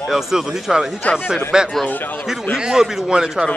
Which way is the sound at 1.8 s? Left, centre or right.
Left.